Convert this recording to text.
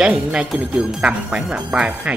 Giá hiện nay trên thị trường tầm khoảng là 2.